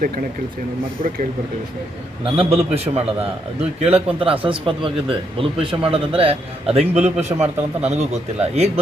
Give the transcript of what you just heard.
ಕಣಕ್ಕಿಳಿಸಿ ಅನ್ನೋ ಮಾತು ಕೂಡ ಕೇಳಿ ಬರ್ತಿದೆ ಸರ್. ನನ್ನ ಬಲಿಪಶು ಮಾಡೋದ? ಅದು ಕೇಳೋಕೆ ಒಂಥರ ಅಸಸ್ಪದವಾಗಿದೆ. ಬಲಿಪಶು ಮಾಡೋದಂದರೆ ಅದು ಹೆಂಗೆ ಬಲಿಪಶು ಮಾಡ್ತಾರಂತ ನನಗೂ ಗೊತ್ತಿಲ್ಲ. ಹೇಗೆ.